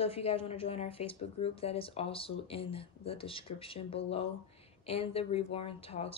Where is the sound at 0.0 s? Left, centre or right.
Left.